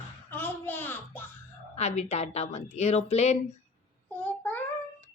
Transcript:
आम्ही टाटा म्हणते. एरोप्लेन.